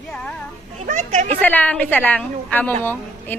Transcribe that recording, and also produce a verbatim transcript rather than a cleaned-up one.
Isa lang, isa lang. Amo mo.